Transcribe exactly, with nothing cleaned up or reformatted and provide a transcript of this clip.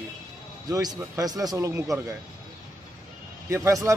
जो इस फैसले से वो लोग मुकर गए। ये फैसला।